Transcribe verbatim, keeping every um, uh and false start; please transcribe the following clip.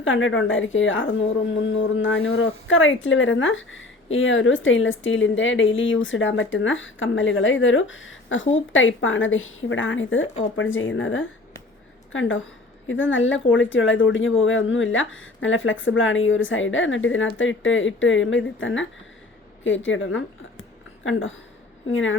കണ്ടിട്ടുണ്ടായിരിക്കും. അറുന്നൂറും മുന്നൂറും നാനൂറും ഒക്കെ റേറ്റിൽ വരുന്ന ഈ ഒരു സ്റ്റെയിൻലെസ് സ്റ്റീലിന്റെ ഡെയിലി യൂസ് ഇടാൻ പറ്റുന്ന കമ്മലുകൾ. ഇതൊരു ഹൂപ്പ് ടൈപ്പാണ്. ദേ ഇവിടാണിത് ഓപ്പൺ ചെയ്യുന്നത്, കണ്ടോ? ഇത് നല്ല ക്വാളിറ്റിയുള്ള, ഇത് ഒടിഞ്ഞു പോവുകയൊന്നുമില്ല, നല്ല ഫ്ലെക്സിബിളാണ് ഈ ഒരു സൈഡ്. എന്നിട്ട് ഇതിനകത്ത് ഇട്ട് ഇട്ട് കഴിയുമ്പോൾ ഇതിൽ തന്നെ കയറ്റിയിടണം. കണ്ടോ, ഇങ്ങനെയാണ്.